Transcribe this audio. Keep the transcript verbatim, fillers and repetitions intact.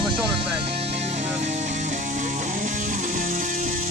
My shoulders back.